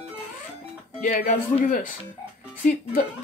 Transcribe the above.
Yeah, guys, look at this. See, the